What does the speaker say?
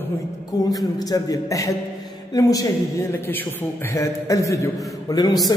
يكون في المكتب ديال أحد المشاهدين اللي كيشوفوا هذا الفيديو. واللي.